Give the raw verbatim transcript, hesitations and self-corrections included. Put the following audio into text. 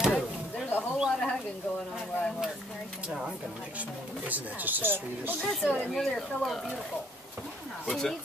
There's a whole lot of hugging going on where I work. Now I'm gonna make some more. Isn't that just the sweetest? Well, good. So another fellow beautiful. What's that?